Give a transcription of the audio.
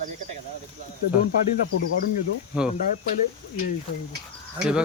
ते दोन पार्टीचा फोटो काढून घेतो. हो. डायरेक्ट पहिले हे इथं. हे बघा.